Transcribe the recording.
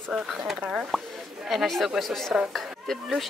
En raar. En hij zit ook best wel strak. Dit blouseje.